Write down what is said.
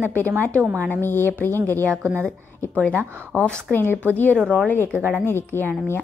പെരുമാറ്റവുമാണ് മിയയെ പ്രിയങ്കരിയാക്കുന്നത്. ഇപ്പോഴിതാ ഓഫ് സ്ക്രീനിൽ പുതിയൊരു റോളിലേക്ക് കടന്നിരിക്കുകയാണ് മിയ.